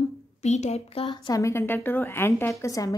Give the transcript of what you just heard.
P type का semiconductor और N type का सेमी।